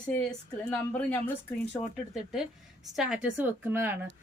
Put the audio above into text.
Number നമ്മൾ screenshot എടുത്തിട്ട് status വെക്കുന്നതാണ്.